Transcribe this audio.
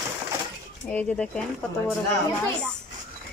এই যে দেখেন কত বড় বড় মাছ।